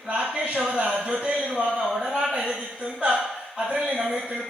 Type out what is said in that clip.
ರಾಕೇಶ್ ಅವರ ಜೊತೆಯಲ್ಲಿರುವಾಗ ಒಡನಾಟ ಹೇಗಿತ್ತು ಅಂತ ಅದರಲ್ಲಿ ನಮಗೆ ತಿಳ್ಕೊ.